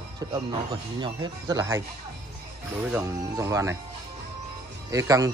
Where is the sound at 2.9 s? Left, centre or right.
Centre.